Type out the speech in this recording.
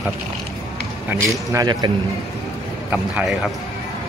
ครับ อันนี้น่าจะเป็น ตำไทยครับ